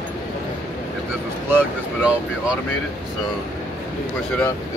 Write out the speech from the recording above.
If this was plugged, this would all be automated. So push it up.